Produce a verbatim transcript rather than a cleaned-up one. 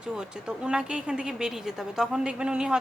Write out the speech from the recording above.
হচ্ছে, তো ওনাকে এখান থেকে বেরিয়ে যেতে হবে। তখন দেখবেন উনি।